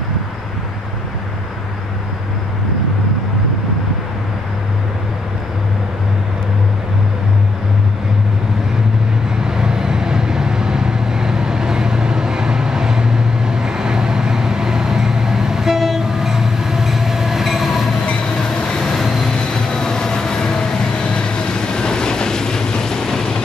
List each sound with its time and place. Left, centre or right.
9.5 s vehicle: centre
18.6 s vehicle: centre
19.0 s vehicle: centre
19.5 s train: centre
21.0 s vehicle: left